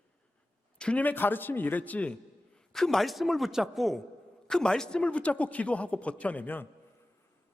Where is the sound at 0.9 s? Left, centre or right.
Left.